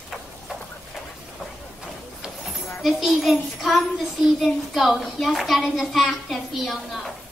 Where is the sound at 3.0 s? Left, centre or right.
Centre.